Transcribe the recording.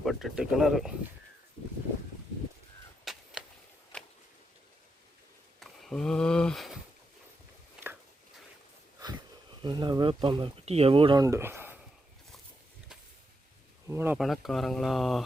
பட்டுட்டு கிணறு. நல்லா வேப்பம் பெரிய வீடாண்டு. இவ்வளோ பணக்காரங்களா?